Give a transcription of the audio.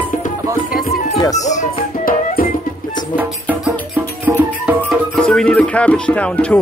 About Kensington? Yes. It's a movie. So we need a Cabbagetown tune.